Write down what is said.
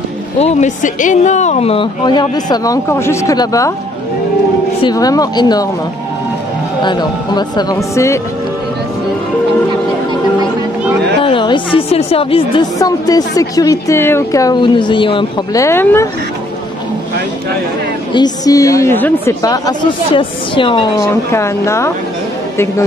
Oh, mais c'est énorme! Regardez, ça va encore jusque là-bas. C'est vraiment énorme. Alors, on va s'avancer. Alors, ici, c'est le service de santé sécurité au cas où nous ayons un problème. Ici, je ne sais pas, association Cana.